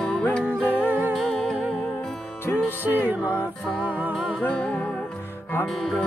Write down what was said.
Going there to see my father. I'm